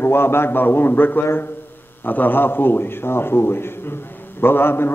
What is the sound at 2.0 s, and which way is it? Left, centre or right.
A man's voice, left.